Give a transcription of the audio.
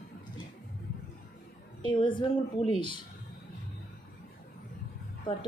এই West Bengal police.